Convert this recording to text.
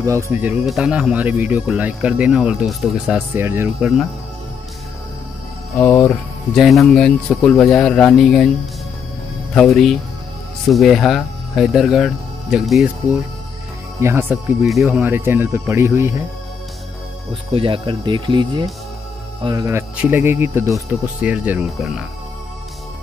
Box में ज़रूर बताना। हमारे वीडियो को लाइक कर देना और दोस्तों के साथ शेयर ज़रूर करना। और जैनमगंज, सुकुल बाज़ार, रानीगंज, थौरी, सुबेहा, हैदरगढ़, जगदीशपुर, यहाँ सब की वीडियो हमारे चैनल पर पड़ी हुई है, उसको जाकर देख लीजिए। और अगर अच्छी लगेगी तो दोस्तों को शेयर ज़रूर करना।